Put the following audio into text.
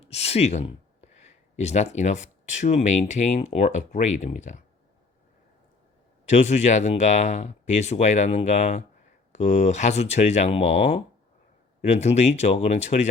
수익은 is not enough to maintain or upgrade입니다. 저수지라든가 배수관이라든가 그 하수 처리장 뭐 이런 등등 있죠. 그런 처리장.